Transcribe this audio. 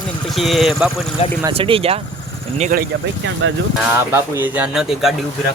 પછી બાપુની ગાડીમાં ચડી ગયા, નીકળી ગયા બસ સ્ટેન્ડ બાજુ. હા, બાપુ એ જ્યાં નહોતી ગાડી ઊભી.